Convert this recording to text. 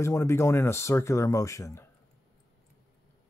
You want to be going in a circular motion.